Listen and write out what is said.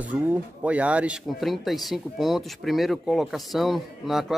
Azul, Poiares com 35 pontos, primeira colocação na